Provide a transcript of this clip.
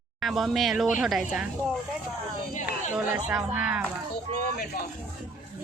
บ่แม่โลเท่าใดจ๊ะ โลละ25วะ 6 โลแม่นบ่